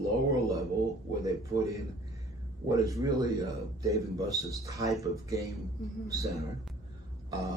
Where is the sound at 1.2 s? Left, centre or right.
Centre.